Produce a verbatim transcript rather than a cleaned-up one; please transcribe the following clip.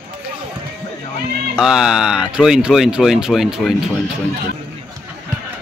Ah, throw in, throw in, throw in, throw in, throw in, throw in, throw in, throw in.